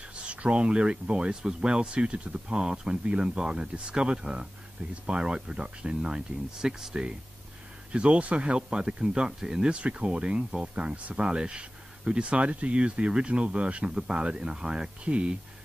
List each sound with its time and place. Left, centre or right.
0.3 s speech: right